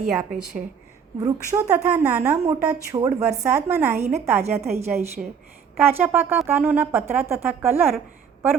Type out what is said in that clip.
આપે છે. વૃક્ષો તથા નાના મોટા છોડ વરસાદમાં નાહીને તાજા થઈ જાય છે. કાચા પાકા મકાનોના પતરા તથા કલર પર.